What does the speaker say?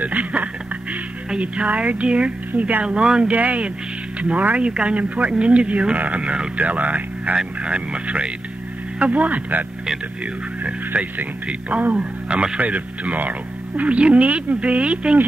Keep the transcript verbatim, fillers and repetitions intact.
Are you tired, dear? You've got a long day, and tomorrow you've got an important interview. Oh, no, Della, I, I'm, I'm afraid. Of what? That interview, facing people. Oh. I'm afraid of tomorrow. You needn't be. Things